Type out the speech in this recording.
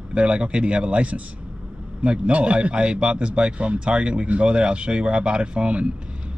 They're like, okay, do you have a license? I'm like, no, I bought this bike from Target. We can go there. I'll show you where I bought it from. And